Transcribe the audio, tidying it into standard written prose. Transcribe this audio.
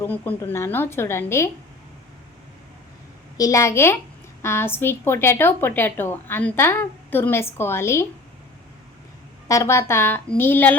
తురుముకుంటున్నాను చూడండి. ఇలాగే sweet potato అంతా తురిమేసుకోవాలి. తర్వాత నీళ్ళలో.